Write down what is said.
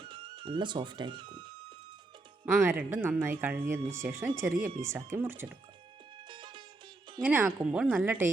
നല്ല സോഫ്റ്റായിരിക്കും. മാങ്ങ രണ്ടും നന്നായി കഴുകിയതിന് ശേഷം ചെറിയ പീസാക്കി മുറിച്ചെടുക്കുക. ഇങ്ങനെ ആക്കുമ്പോൾ നല്ല